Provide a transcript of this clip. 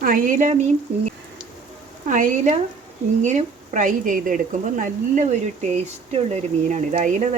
അയല മീൻ അയല ഇങ്ങനെ ഫ്രൈ ചെയ്തെടുക്കുമ്പോൾ നല്ല ഒരു ടേസ്റ്റുള്ളൊരു മീനാണിത്. അയല.